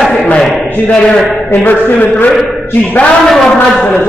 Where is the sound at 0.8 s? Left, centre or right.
Centre.